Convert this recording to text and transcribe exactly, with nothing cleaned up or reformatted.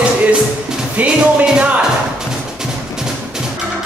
Ist phänomenal.